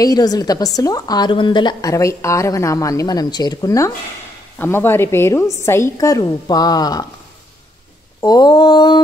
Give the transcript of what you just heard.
ఈ రోజుల తపస్సులో 666వ నామాన్ని మనం చేరుకున్నాం. అమ్మవారి పేరు సైకరూప. ఓం.